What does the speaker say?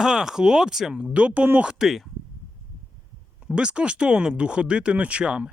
Хлопцям допомогти. Безкоштовно буду ходити ночами.